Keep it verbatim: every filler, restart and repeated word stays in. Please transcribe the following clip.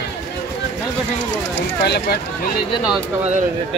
नहीं बैठेंगे बोल रहे हैं। पहले बैठ झूल लीजिए ना, उसके बाद।